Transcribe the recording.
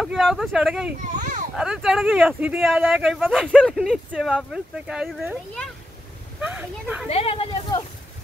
यार तो चढ़ गई, अरे चढ़ गई, हंसी नहीं आ जाए कहीं पता चले नीचे वापस से कहीं दे। देखो।